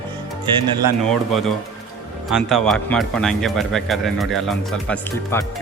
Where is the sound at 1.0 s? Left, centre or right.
Centre.